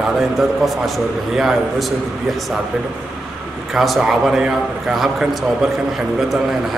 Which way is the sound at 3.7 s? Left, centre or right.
Centre.